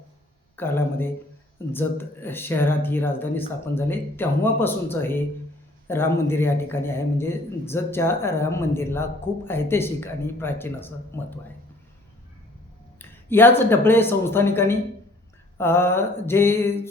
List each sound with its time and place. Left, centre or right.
0.5 s speech: centre
13.0 s speech: centre